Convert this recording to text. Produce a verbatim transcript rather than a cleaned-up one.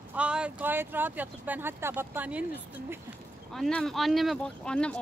Aa, gayet rahat yattık. Ben hatta battaniyenin üstünde. Annem anneme bak, annem.